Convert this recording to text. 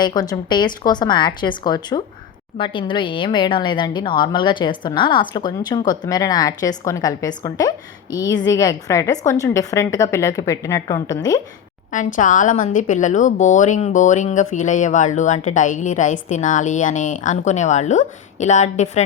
కొంచెం టేస్ట్ కోసం యాడ్ చేసుకోవచ్చు. బట్ ఇందులో ఏం వేయడం లేదండి, నార్మల్గా చేస్తున్నా. లాస్ట్లో కొంచెం కొత్తిమీరని యాడ్ చేసుకొని కలిపేసుకుంటే ఈజీగా egg fried rice కొంచెం డిఫరెంట్గా పిల్లలకి పెట్టినట్టు ఉంటుంది. అండ్ చాలామంది పిల్లలు బోరింగ్గా ఫీల్ అయ్యేవాళ్ళు, అంటే డైలీ రైస్ తినాలి అని అనుకునేవాళ్ళు ఇలా డిఫరెంట్.